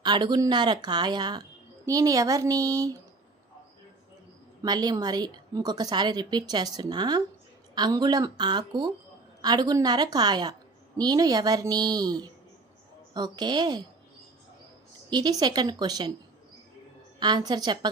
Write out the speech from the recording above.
అడుగున్నర కాయ, నేను ఎవరిని? మళ్ళీ మరి ఇంకొకసారి రిపీట్ చేస్తున్నా. అంగుళం ఆకు, అడుగున్నర కాయ, నేను ఎవరిని? ఓకే, ఇది second question. Answer చెప్ప.